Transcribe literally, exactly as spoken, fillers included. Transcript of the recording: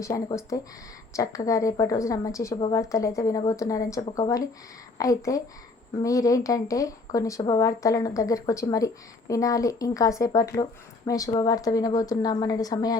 విషయానికి వస్తే చక్కగా రేపటి రోజున మంచి శుభవార్తలు అయితే వినబోతున్నారని చెప్పుకోవాలి. అయితే మీరేంటంటే కొన్ని శుభవార్తలను దగ్గరకు వచ్చి మరి వినాలి. ఇంకాసేపట్లో మేము శుభవార్త వినబోతున్నామనే సమయాన్ని.